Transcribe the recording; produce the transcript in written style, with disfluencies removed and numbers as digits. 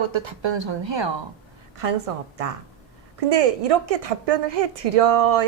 또 답변을 저는 해요. 가능성 없다. 근데 이렇게 답변을 해드려야.